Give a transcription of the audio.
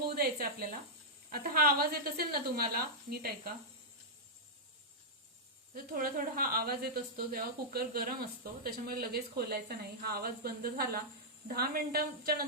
होऊ द्यायचं आपल्याला. आता हा आवाज येत असेल ना तुम्हाला, नीट ऐका. तर थोडा थोडा हा आवाज येत असतो तेव्हा कुकर गरम असतो, त्याच्यामुळे लगेच खोलायचा नाही. हा आवाज बंद झाला 10 मिनिटांच्या.